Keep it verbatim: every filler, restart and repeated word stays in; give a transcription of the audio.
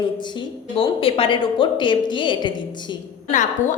নিচ্ছি এবং পেপারের উপর টেপ দিয়ে এঁটে দিচ্ছি। আপু।